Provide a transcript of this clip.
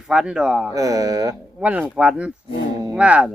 ฝันดอก เออ มันฝัน มา